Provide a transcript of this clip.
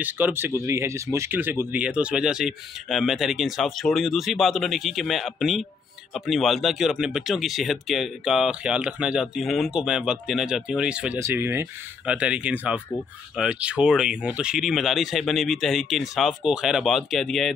जिस कर्ब से गुजरी है, जिस मुश्किल से गुजरी है, तो उस वजह से मैं तहरीक इंसाफ छोड़ रही हूँ। दूसरी बात उन्होंने की कि मैं अपनी वालदा की और अपने बच्चों की सेहत का ख्याल रखना चाहती हूँ, उनको मैं वक्त देना चाहती हूँ और इस वजह से भी मैं तहरीक इंसाफ को छोड़ रही हूँ। तो शीरीं मज़ारी साहिबा ने भी तहरीक इंसाफ को खैर आबाद कह दिया है।